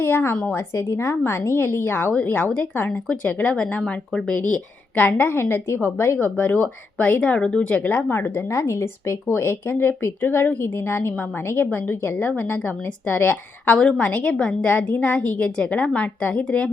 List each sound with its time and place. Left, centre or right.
0.0 s speech: left
0.7 s a woman's voice: left
5.1 s a woman's voice: left
6.2 s speech: left
7.2 s a woman's voice: centre
8.4 s speech: left
10.6 s a woman's voice: left; by 16.7 s centre